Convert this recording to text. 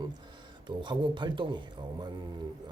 또 화곡 8동이 5만